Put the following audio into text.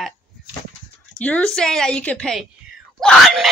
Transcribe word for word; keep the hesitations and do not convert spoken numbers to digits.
You're saying that you could pay one